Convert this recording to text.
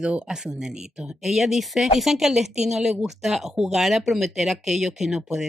A sus nenitos. Ella dice, dicen que al destino le gusta jugar a prometer aquello que no puede.